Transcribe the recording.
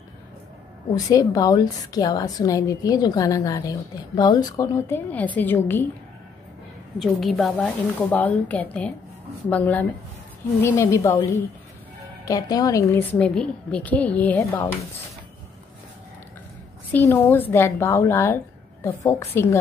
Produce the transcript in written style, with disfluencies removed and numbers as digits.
उसे बाउल्स की आवाज़ सुनाई देती है जो गाना गा रहे होते हैं। बाउल्स कौन होते हैं? ऐसे जोगी, जोगी बाबा, इनको बाउल कहते हैं बंगला में। हिंदी में भी बाउल ही कहते हैं और इंग्लिश में भी। देखिए ये है bauls. She knows that Baul are the folk singer.